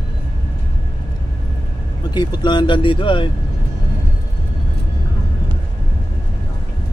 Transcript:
Makipot lang ang daan dito ay.